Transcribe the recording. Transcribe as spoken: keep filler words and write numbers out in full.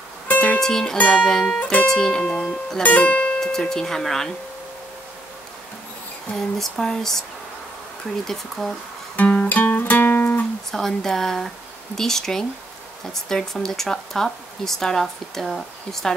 thirteen, eleven, thirteen, and then eleven to thirteen hammer on. And this part is pretty difficult. So on the D string, that's third from the top, you start off with the you start.